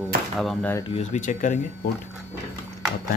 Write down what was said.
अब हम direct USB check करेंगे, पोर्ट।